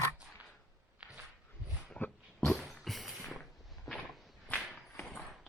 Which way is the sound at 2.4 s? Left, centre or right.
Centre.